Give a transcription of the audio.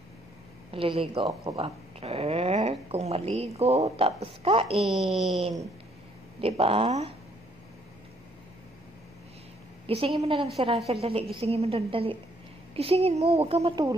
Maliligo ako after. Kung maligo, tapos kain. Diba? Gisingin mo na lang si Russell. Dali, gisingin mo doon, dali. Gisingin mo, huwag ka matulog.